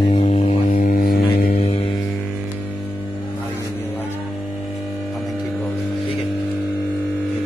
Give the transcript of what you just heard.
सुनाई देगी। हमारी ये भी आवाज़ हमें की प्रॉब्लम है, ठीक है।